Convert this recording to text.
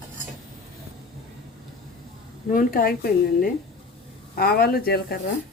నూనె కాగిపోయిందండి. ఆవాలు, జీలకర్ర.